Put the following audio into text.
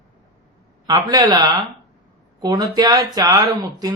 आपल्याला कोणत्या चार मुक्ती?